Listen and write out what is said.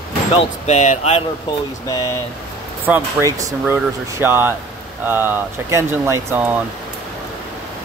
Belt's bad, idler pulley's bad, front brakes and rotors are shot, check engine lights on.